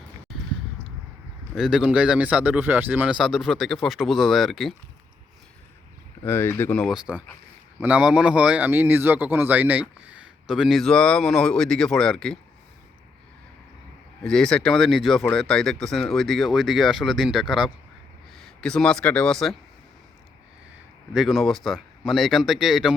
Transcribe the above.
এই দেখুন গাইজ, আমি ছাদের উপরে আসছি, মানে ছাদের উপরে থেকে স্পষ্ট বোঝা যায় আর কি। এই দেখুন অবস্থা। মানে আমার মনে হয় আমি নিজুয়া কখনো যাই নাই, তবে নিজুয়া মনে হয় ওই দিকে পড়ে আর কি। এই যে এই সাইডটা আমাদের নিজুয়া পড়ে, তাই দেখতেছেন ওইদিকে ওইদিকে আসলে দিনটা খারাপ। কিছু মাছ কাটেও আছে। দেখুন অবস্থা, মানে এখান থেকে এটা।